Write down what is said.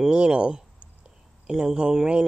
Needle, and it'll go right